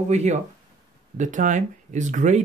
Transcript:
Over here, the time is greater.